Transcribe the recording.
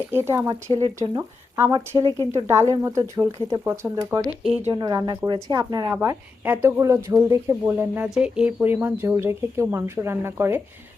এটা আমার ছেলের জন্য। আমার ছেলে কিন্তু ডালের মতো ঝোল খেতে পছন্দ করে, এই জন্য রান্না করেছি। আপনারা আবার এতগুলো ঝোল দেখে বলেন না যে এই পরিমাণ ঝোল রেখে কেউ মাংস রান্না করে।